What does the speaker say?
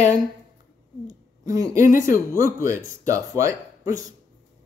And this is Rookwood stuff, right?